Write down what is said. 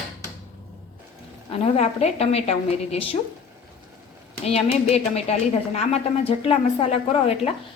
અને હવે આપણે ટમેટાં ઉમેરી દઈશું. અહીંયા મેં 2 ટમેટાં લીધા છે અને આમાં તમે જેટલા મસાલા કરો એટલા.